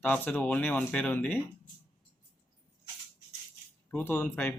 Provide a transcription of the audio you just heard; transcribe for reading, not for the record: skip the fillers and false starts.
Tops అయితే only one pair ఉంది. 2500.